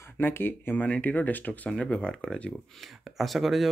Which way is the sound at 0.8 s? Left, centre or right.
Left.